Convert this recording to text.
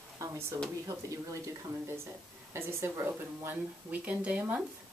So we hope that you really do come and visit. As I said, we're open one weekend day a month.